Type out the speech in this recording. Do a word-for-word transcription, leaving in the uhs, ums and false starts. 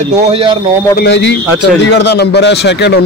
दो हज़ार नौ मॉडल है जी, चंडीगढ़ का नंबर है, सेकंड।